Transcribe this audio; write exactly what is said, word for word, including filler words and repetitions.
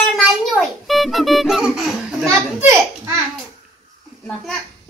മലിഞ്ഞുപോയി. പത്ത്. ആ.